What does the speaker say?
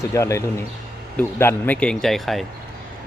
สุดยอดเลยรุ่นนี้ดุดันไม่เกรงใจใคร